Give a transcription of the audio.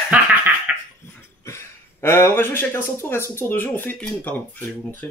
On va jouer chacun son tour, et à son tour de jeu, on fait une... Pardon, je vais vous montrer.